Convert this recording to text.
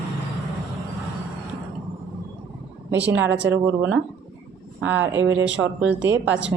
বেশি নাড়াচাড়া করবো না। আর এবারে সরপুশ দিয়ে 5 মিনিট।